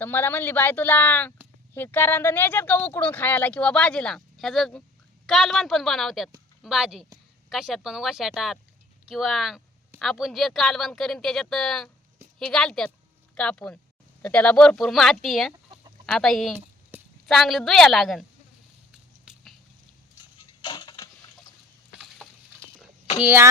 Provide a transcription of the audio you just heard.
तर मला म्हणली, बाय तुला हे करांदा न्यायच्यात का उकडून खायला किंवा भाजीला? ह्याचं कालवण पण बनवतात भाजी कशात पण, वशाटात किंवा आपण जे कालवण करीन त्याच्यात हे घालतात कापून. तर त्याला भरपूर माती आहे. आता ही चांगली दुया लागन. ही.